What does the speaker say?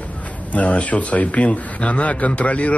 Сёц Айпин. Она контролировала.